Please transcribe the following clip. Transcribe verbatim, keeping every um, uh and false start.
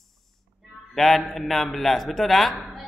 Dan enam belas. Betul tak?